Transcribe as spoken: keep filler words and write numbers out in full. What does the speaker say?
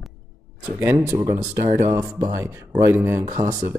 So again, so we're going to start off by writing down cos of